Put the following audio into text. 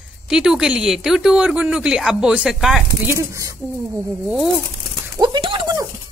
टीटू के लिए, टीटू और गुन्नू के लिए। अब वो उसे का ये ओ पीटू गुन्नू।